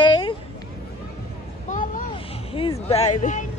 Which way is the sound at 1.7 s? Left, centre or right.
Left.